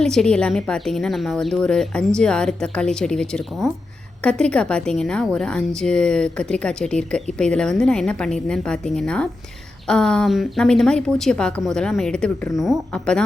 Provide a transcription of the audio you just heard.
தக்காளி செடி எல்லாமே பார்த்திங்கன்னா நம்ம வந்து ஒரு 5-6 தக்காளி செடி வச்சுருக்கோம். கத்திரிக்காய் பார்த்திங்கன்னா ஒரு 5 கத்திரிக்காய் செடி இருக்குது. இப்போ இதில் வந்து நான் என்ன பண்ணியிருந்தேன்னு பார்த்தீங்கன்னா, நம்ம இந்த மாதிரி பூச்சியை பார்க்கும் போதெல்லாம் நம்ம எடுத்து விட்டுறணும். அப்போ தான்.